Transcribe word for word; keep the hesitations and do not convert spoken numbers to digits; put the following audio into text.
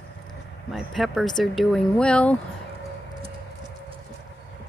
My peppers are doing well.